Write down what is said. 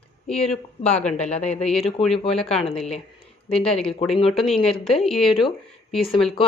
ഈ ഒരു ഭാഗമുണ്ടല്ലോ, അതായത് ഈ ഒരു കുഴി പോലെ കാണുന്നില്ലേ, ഇതിന്റെ അരികിൽ കൂടി ഇങ്ങോട്ട് നീങ്ങരുത്, ഈ ഒരു പീസ് മിൽക്കും.